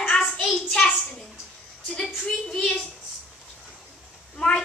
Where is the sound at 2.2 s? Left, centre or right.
Centre.